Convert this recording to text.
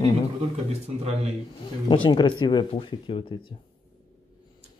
Периметру, только без центральной этой Очень красивые пуфики вот эти.